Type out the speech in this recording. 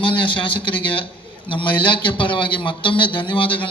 ಮಾನ್ಯ ಶಾಸಕರಿಗೆ ನಮ್ಮ ಇಲಾಖೆ ಪರವಾಗಿ ಮತ್ತೊಮ್ಮೆ ಧನ್ಯವಾದಗಳು.